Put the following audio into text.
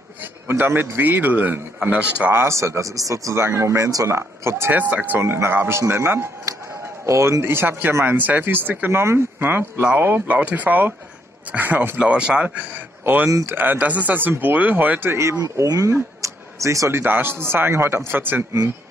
Und damit wedeln an der Straße. Das ist sozusagen im Moment so eine Protestaktion in arabischen Ländern. Und ich habe hier meinen Selfie-Stick genommen, ne? Blau, Blau TV, auf blauer Schal. Und das ist das Symbol heute eben, um sich solidarisch zu zeigen, heute am 14.